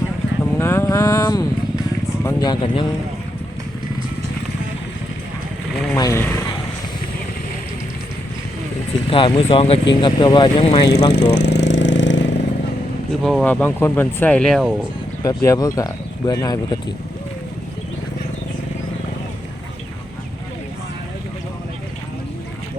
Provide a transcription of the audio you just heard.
งามๆบางอย่างกันยัง ใหม่ เป็นสินค้ามือสองก็จริงครับแต่ว่ายังใหม่อยู่บางตัว คือเพราะว่าบางคนมันใส่แล้วแป๊บเดียวเพิ่นก็เบื่อหน่ายเพิ่นก็ทิ้ง